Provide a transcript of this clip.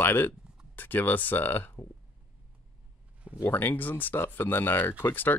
It to give us warnings and stuff, and then our quick start.